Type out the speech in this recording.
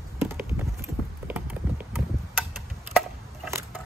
(no speech)